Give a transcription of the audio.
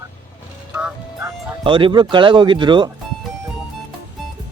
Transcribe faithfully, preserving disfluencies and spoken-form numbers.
ಅವರಿಬ್ರು ಕೆಳಗೆ ಹೋಗಿದ್ರು.